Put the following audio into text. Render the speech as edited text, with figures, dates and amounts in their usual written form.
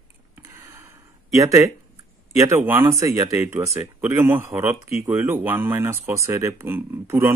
ইয়াতে ওৱান আছে, ইয়াতে এইটো আছে। গতিকে মই হৰত কি কৰিলো? ওৱান মাইনাছ কছ এৰে পূৰণ।